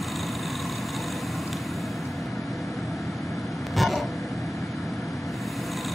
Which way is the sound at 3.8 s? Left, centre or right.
Centre.